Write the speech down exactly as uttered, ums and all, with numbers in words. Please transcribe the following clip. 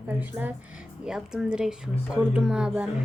Arkadaşlar, yaptım direkt şunu kurdum abi ben.